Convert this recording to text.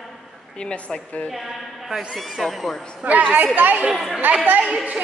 You missed like the 5, 6, 7 whole course. Yeah, I thought you.